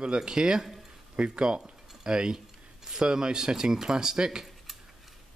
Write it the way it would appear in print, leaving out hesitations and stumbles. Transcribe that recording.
Have a look here, we've got a thermosetting plastic.